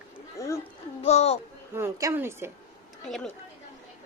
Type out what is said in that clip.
কেমন হয়েছে? Yummy.